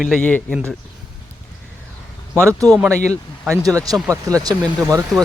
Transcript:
இல்லையே என்று. மருத்துவமனையில் 5 லட்சம் 10 லட்சம் என்று மருத்துவ.